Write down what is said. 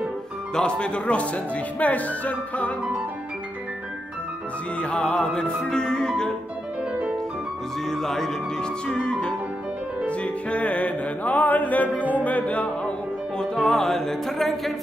Das mit Rossen sich messen kann. Sie haben Flügel, sie leiden nicht Zügel, sie kennen alle Blumen der Au und alle Tränken.